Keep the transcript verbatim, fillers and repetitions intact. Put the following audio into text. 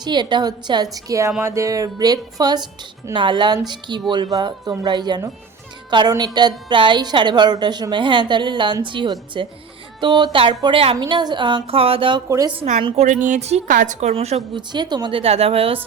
এটা হচ্ছে আজকে আমাদের ব্রেকফাস্ট না লাঞ্চ, কি বলবা তোমরাই জানো, কারণ এটা প্রায় সাড়ে বারোটার সময়, হ্যাঁ তাহলে লাঞ্চই হচ্ছে। তো তারপরে আমি না খাওয়া দাওয়া করে স্নান করে নিয়েছি, কাজকর্ম সব গুছিয়ে তোমাদের দাদাভাইও।